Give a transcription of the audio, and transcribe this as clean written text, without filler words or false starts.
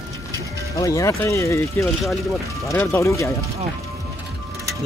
अब यहाँ चाहिँ के भन्छ, अलिकति म झरेर दौड्यौँ क्या यार।